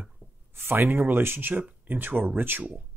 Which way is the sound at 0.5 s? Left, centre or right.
Right.